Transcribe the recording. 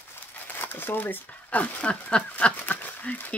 It's all this.